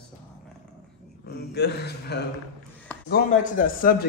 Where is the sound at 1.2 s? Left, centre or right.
Left.